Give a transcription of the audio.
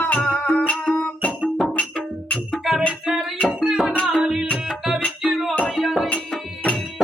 கரை சேர இன்று நாளில் தவிக்கிறோம் ஐயா.